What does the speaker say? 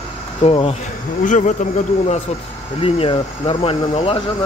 То уже в этом году у нас вот линия нормально налажена.